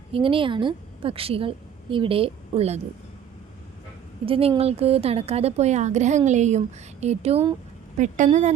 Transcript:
ഇങ്ങനെയാണ് പക്ഷികൾ ഇവിടെ ഉള്ളത്. ഇത് നിങ്ങൾക്ക് നടക്കാതെ പോയ ആഗ്രഹങ്ങളെയും ഏറ്റവും പെട്ടെന്ന് തന്നെ.